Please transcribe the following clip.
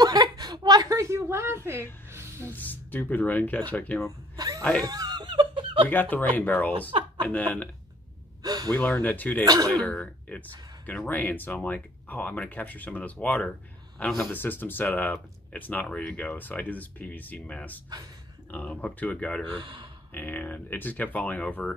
Why are you laughing? Stupid rain catch I came up with. We got the rain barrels, and then we learned that 2 days later it's gonna rain. So I'm like, oh, I'm gonna capture some of this water. I don't have the system set up. It's not ready to go. So I did this PVC mess, hooked to a gutter, and it just kept falling over.